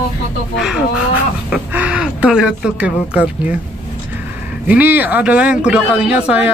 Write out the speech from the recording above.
Foto-foto. Tuh lihat tuh cable car-nya. Ini adalah yang kedua kalinya saya.